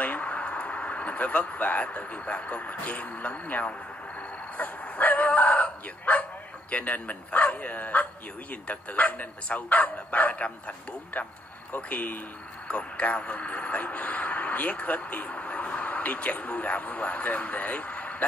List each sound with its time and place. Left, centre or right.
0.0 s speech: left
4.6 s dog: left
6.7 s speech: left